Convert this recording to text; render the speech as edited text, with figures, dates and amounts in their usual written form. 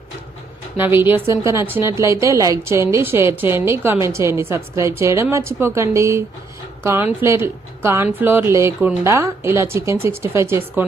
నా వీడియోస్ కనుక నచ్చినట్లయితే లైక్ చేయండి, షేర్ చేయండి, కామెంట్ చేయండి, సబ్స్క్రైబ్ చేయడం మర్చిపోకండి. కార్న్ఫ్లోర్ లేకుండా ఇలా చికెన్ 65 చేసుకోండి.